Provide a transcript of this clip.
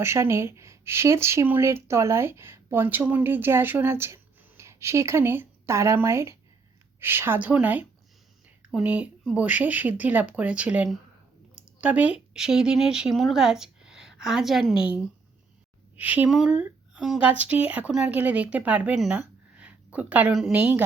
শ্মশানের শ্বেত শিমুলের তলায় পঞ্চমুণ্ডির যে আসন আছে, সেখানে তারা মায়ের সাধনায় উনি বসে সিদ্ধি লাভ করেছিলেন। তবে সেই দিনের শিমুল গাছ আজ আর নেই। শিমুল গাছটি এখন আর গেলে দেখতে পারবেন না, কারণ নেই।